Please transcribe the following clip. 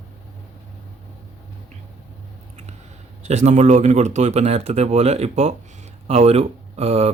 ശേഷം നമ്മൾ ലോഗിൻ കൊടുത്തു. ഇപ്പോൾ നേരത്തെ പോലെ ഇപ്പോൾ ആ ഒരു